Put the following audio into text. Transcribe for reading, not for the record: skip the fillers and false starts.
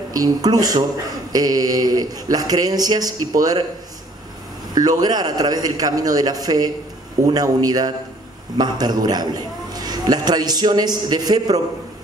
Incluso las creencias y poder lograr a través del camino de la fe una unidad más perdurable. Las tradiciones de fe.